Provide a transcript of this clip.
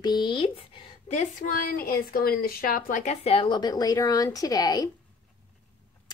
Beads. This one is going in the shop, like I said, a little bit later on today.